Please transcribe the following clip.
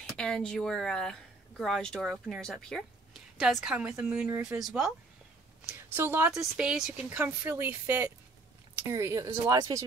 And your garage door openers up here. It does come with a moonroof as well. So lots of space. You can comfortably fit, there's a lot of space.